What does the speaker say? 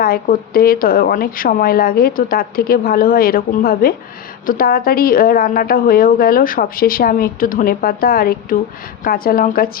Fry করতে তো অনেক সময় লাগে, তো তার থেকে ভালো হয় এরকমভাবে। তো তাড়াতাড়ি রান্নাটা হয়েও গেল। সবশেষে আমি একটু ধনেপাতা আর একটু কাঁচা লঙ্কা।